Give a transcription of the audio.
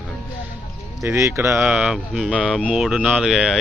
ఇది ఇక్కడ 3, 4,